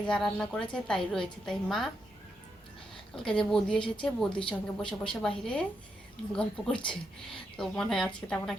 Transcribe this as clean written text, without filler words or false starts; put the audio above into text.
যা রান্না করেছে তাই রয়েছে। তাই মা কালকে যে বৌদি এসেছে, বৌদির সঙ্গে বসে বসে বাইরে গল্প করছে। তো মনে হয় আজকে তেমন।